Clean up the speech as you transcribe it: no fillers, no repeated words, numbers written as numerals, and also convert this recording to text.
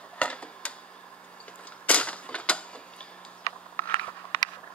(no speech)